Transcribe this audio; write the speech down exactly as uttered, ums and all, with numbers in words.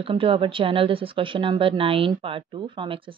Welcome to our channel. This is question number nine, part two from exercise.